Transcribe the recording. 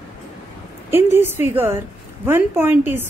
In this figure, one point is